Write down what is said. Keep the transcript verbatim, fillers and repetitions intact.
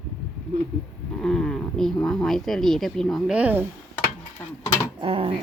อ่านี่หัวหอยเชอรี่เด้อพี่น้องเด้อ เอ่อ